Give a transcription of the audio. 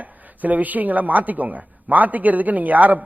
சில விஷயங்களை மாத்திக்கோங்க. மாத்திக்கிறதுக்கு நீங்க யாரை